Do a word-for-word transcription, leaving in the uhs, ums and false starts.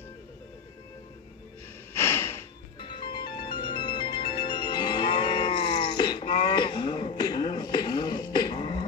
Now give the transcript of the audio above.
(no speech)